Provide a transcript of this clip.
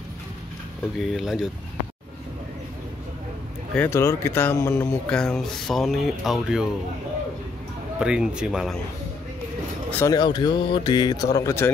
Oke, lanjut. Oke, dulur, kita menemukan Sony Audio Perinci Malang. Sony Audio di Corong Rejo.